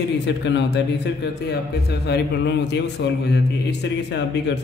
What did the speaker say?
Reset करना होता है। रीसेट करते ही आपके सारी प्रॉब्लम होती है वो सॉल्व हो जाती है। इस तरीके से आप भी कर।